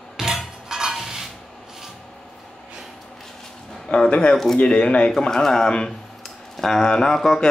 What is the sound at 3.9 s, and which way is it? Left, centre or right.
Speech, left.